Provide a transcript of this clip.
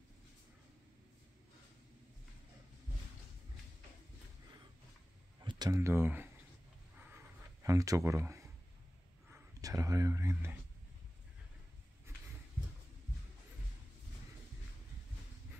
옷장도 양쪽으로 잘 활용을 했네.